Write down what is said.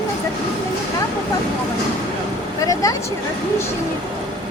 Закріплені та пофарбовані. Передачі розміщені.